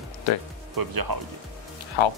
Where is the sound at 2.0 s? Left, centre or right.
Left.